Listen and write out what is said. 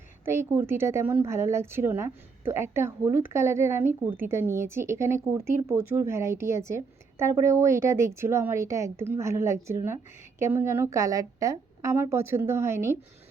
তো এই কুর্তিটা তেমন ভালো লাগছিল না, তো একটা হলুদ কালারের আমি কুর্তিটা নিয়েছি। এখানে কুর্তির প্রচুর ভ্যারাইটি আছে। তারপরে ও এটা দেখছিল, আমার এটা একদমই ভালো লাগছিল না, কেমন যেন কালারটা আমার পছন্দ হয়নি।